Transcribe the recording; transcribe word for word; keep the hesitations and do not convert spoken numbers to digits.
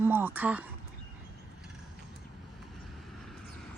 หมอกค่ะ